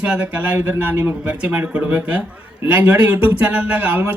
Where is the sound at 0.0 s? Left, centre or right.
Right.